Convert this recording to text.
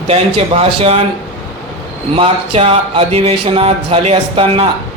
त्यांचे भाषण मागच्या अधिवेशनात झाले असताना.